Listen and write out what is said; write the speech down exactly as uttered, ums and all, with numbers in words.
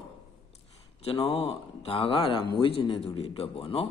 ကျွန်တော်ဒါကဒါမွေးချင်တဲ့သူတွေအတွက်ပေါ့နော်။